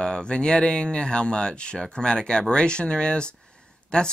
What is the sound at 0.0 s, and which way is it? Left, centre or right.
Speech, centre.